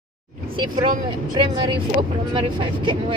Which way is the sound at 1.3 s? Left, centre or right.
Centre.